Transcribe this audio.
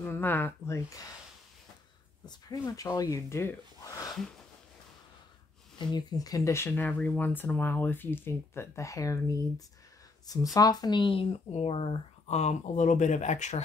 Than that, like, that's pretty much all you do. And you can condition every once in a while if you think that the hair needs some softening or a little bit of extra.